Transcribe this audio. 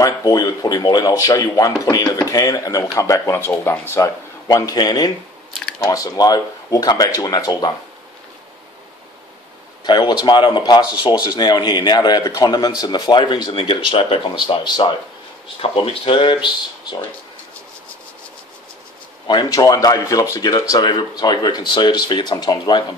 Won't bore you with putting them all in. I'll show you one putting into the can and then we'll come back when it's all done. So one can in, nice and low. We'll come back to you when that's all done. Okay, all the tomato and the pasta sauce is now in here. Now to add the condiments and the flavourings and then get it straight back on the stove. So, just a couple of mixed herbs. Sorry. I am trying Davey Phillips to get it so everybody can see. I just forget sometimes, mate. I'm